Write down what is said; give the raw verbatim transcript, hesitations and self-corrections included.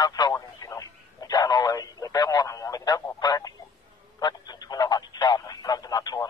Amfrɛ wo no nti no, megyaa no wɔ ayi ɛbɛn mu no, mede no agu party party tuntum na makyekyere ano na mede no ato hɔ.